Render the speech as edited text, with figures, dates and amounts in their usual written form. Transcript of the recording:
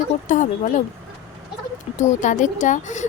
করতে হবে বলো? তো তাদেরটা।